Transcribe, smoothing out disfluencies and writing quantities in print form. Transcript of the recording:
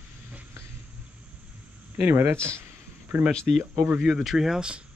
Anyway, that's pretty much the overview of the treehouse.